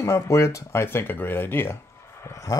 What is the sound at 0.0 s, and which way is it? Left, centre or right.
Speech, left.